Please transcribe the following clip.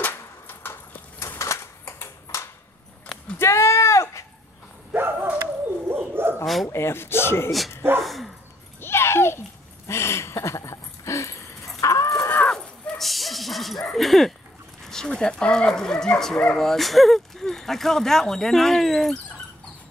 Duke! OMG. Yay! Ah! Sure what that odd little detour was, but I called that one, didn't I? Yeah.